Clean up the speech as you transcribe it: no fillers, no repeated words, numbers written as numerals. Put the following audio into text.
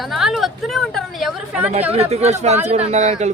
జనాలు వస్తూనే ఉంటారు, ఎవరు ఫ్యాన్. మధ్యలో హృతిక్ రోషన్ ఫ్యాన్స్ కూడా ఉన్నారని.